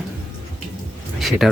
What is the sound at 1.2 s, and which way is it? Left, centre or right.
Speech, centre.